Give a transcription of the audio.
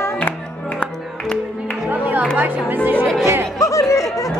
قیافش مثل شکر.